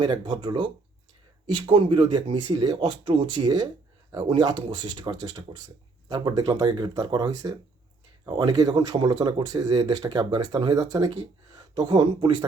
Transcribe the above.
এক ভদ্রলোক ইসকন বিরোধী এক মিছিলে অস্ত্র উঁচিয়ে উনি আতঙ্ক সৃষ্টি করার চেষ্টা করছে। তারপর দেখলাম তাকে গ্রেপ্তার করা হয়েছে। অনেকেই যখন সমালোচনা করছে যে দেশটাকে আফগানিস্তান হয়ে যাচ্ছে নাকি, তখন পুলিশ।